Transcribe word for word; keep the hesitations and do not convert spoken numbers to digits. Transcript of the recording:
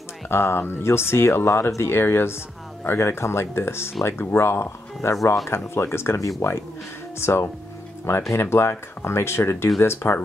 Um, you'll see a lot of the areas are gonna come like this, like raw, that raw kind of look. It's gonna be white. So when I paint it black, I'll make sure to do this part.